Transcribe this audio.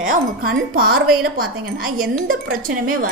உங்கள் கண் பார்வையில் பார்த்தீங்கன்னா எந்த பிரச்சனையுமே.